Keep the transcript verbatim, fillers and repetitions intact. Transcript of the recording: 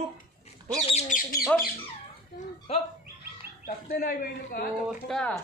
Hop. Hop. Hop. Takte na iba. Puta.